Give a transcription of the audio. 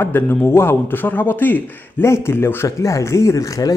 معدل نموها وانتشارها بطيء. لكن لو شكلها غير الخلايا.